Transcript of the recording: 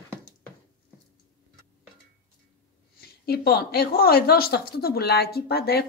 Λοιπόν, εγώ εδώ στο αυτό το μπουλάκι πάντα έχω